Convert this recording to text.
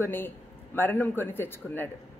మరణం కొని తెచ్చుకున్నాడు.